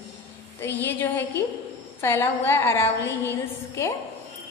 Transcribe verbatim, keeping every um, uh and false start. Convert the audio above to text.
तो ये जो है कि फैला हुआ है अरावली हिल्स के।